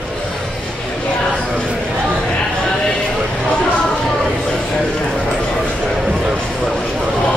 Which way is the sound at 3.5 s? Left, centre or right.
Centre.